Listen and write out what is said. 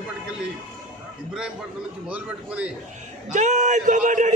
ఇప్పటికెళ్ళి ఇబ్రాహీంపట్నం నుంచి మొదలు పెట్టుకొని.